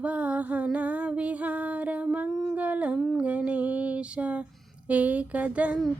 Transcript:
వాహన విహార మంగళం గణేశ ఏకదంత.